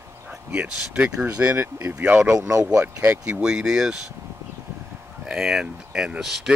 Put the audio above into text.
Get stickers in it. If y'all don't know what khaki weed is, and the